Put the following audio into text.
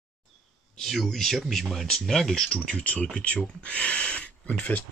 So, ich habe mich mal ins Nagelstudio zurückgezogen und fest.